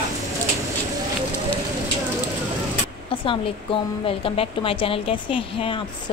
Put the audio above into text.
अस्सलाम वालेकुम, welcome back to my channel. कैसे हैं आप?